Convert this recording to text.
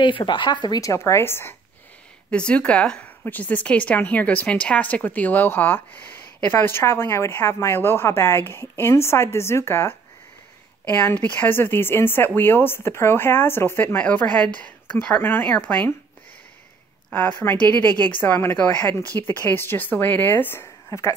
For about half the retail price. The Zuca, which is this case down here, goes fantastic with the Aloha. If I was traveling, I would have my Aloha bag inside the Zuca, and because of these inset wheels that the Pro has, it'll fit in my overhead compartment on an airplane. For my day-to-day gigs, though, I'm going to go ahead and keep the case just the way it is. I've got